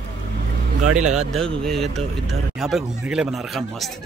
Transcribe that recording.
गाड़ी लगा दो तो इधर यहाँ पे घूमने के लिए बना रखा मस्त।